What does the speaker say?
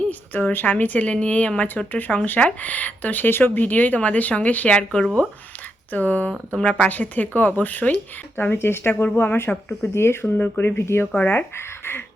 তো স্বামী ছেলে নিয়েই আমার ছোট্ট সংসার, তো সেসব ভিডিওই তোমাদের সঙ্গে শেয়ার করব। তো তোমরা পাশে থেকো অবশ্যই। তো আমি চেষ্টা করব আমার সবটুকু দিয়ে সুন্দর করে ভিডিও করার।